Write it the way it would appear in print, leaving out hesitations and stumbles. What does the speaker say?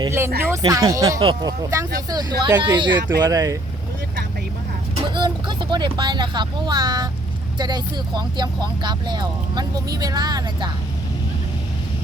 เล่นอยู่ไส จังสิซื้อตั๋ว จังสิซื้อตั๋วได้ มื้ออื่นตามไปอีกบ่คะ มื้ออื่นคือสิบ่ได้ไปล่ะค่ะ เพราะว่าจะได้ซื้อของเตรียมของกลับแล้ว มันบ่มีเวลานะจ๊ะ